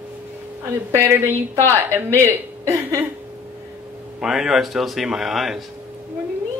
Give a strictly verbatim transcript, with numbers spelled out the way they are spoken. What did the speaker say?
I did better than you thought, admit it. Why do I still see my eyes? What do you mean?